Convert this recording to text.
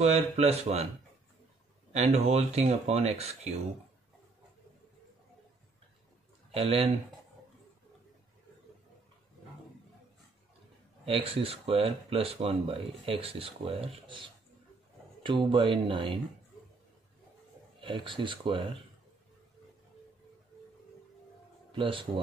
Square plus 1 and whole thing upon x cube ln x square plus 1 by x square 2 by 9 x square plus 1.